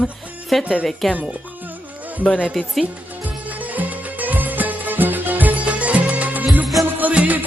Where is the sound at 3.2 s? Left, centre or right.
Right.